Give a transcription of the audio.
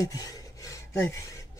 Dajte.